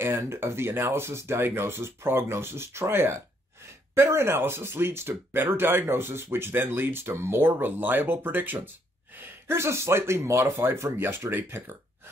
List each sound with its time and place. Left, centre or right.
0.0 s speech: right